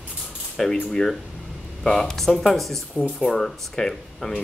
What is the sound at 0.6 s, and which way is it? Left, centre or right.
Speech, centre.